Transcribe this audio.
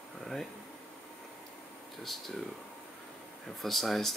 Alright, just to emphasize